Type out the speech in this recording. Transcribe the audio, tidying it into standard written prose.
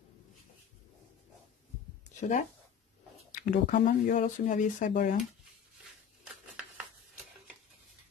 Sådär. Och då kan man göra som jag visade i början.